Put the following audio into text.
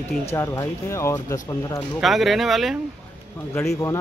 3-4 भाई थे और 10-15 लोग। कहाँ के रहने वाले हैं? गढ़ी कोना।